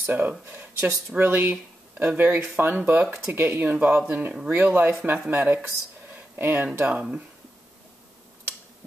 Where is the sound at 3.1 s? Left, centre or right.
Right.